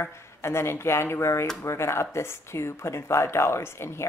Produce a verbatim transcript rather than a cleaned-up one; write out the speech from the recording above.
And then in January, we're gonna up this to put in five dollars in here.